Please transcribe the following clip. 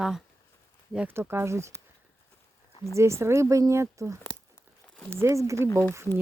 Як то кажуть, здесь рыбы нету, здесь грибов нет.